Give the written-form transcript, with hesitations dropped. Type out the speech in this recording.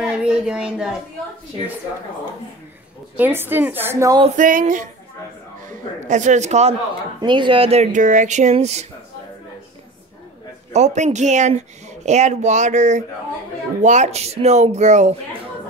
Gonna be doing the instant snow thing. That's what it's called. And these are the directions. Open can, add water, watch snow grow.